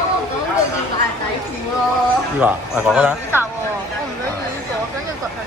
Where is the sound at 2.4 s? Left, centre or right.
Centre.